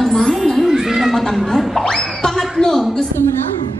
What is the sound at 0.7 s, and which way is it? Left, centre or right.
Cat, centre.